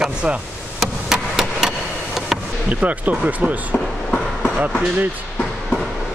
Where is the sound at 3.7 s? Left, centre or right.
Centre.